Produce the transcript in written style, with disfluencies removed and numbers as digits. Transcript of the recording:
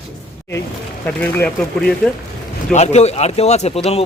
এই সার্টিফিকেটগুলো অ্যাপ্রুভ করিয়েছে। আর কেউ আছে প্রধান?